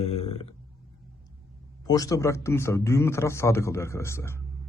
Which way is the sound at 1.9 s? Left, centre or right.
Centre.